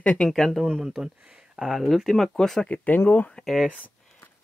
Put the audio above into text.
Me encanta un montón. La última cosa que tengo es